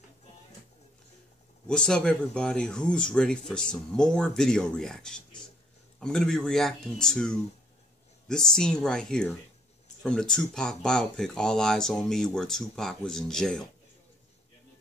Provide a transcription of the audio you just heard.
What's up, everybody? Who's ready for some more video reactions? I'm going to be reacting to this scene right here from the Tupac biopic, All Eyez on Me, where Tupac was in jail.